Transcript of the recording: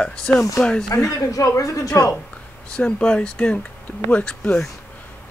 Somebody's I need the control. Where's the control? Somebody's gonna explode.